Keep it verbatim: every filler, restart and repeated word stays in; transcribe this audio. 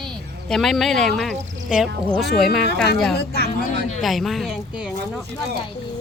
แต่ไม่ไม่แรงมาก แต่โอ้โหสวยมากก้านยาว ใหญ่มาก แกงแกงแล้วเนาะ ยอดใหญ่ดี